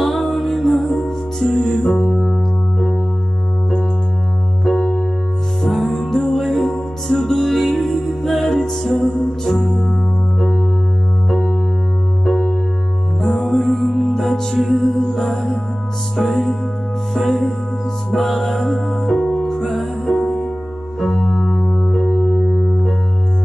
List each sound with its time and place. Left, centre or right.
0.0 s music: centre
0.8 s music: centre
4.7 s keyboard: centre
5.6 s music: centre
9.0 s music: left
9.4 s music: centre
13.2 s music: centre
21.0 s keyboard: centre
21.7 s music: centre